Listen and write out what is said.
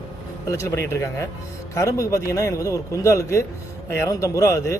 விளைச்சல் பண்ணிகிட்டு இருக்காங்க. கரும்புக்கு பார்த்தீங்கன்னா எனக்கு வந்து ஒரு குந்தாலுக்கு 250 ரூபா ஆகுது.